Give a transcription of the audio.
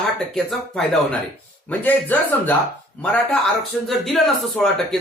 10 टक्क्याचा फायदा होणार आहे. म्हणजे जर समजा मराठा आरक्षण जर दिलं नसतं 16%.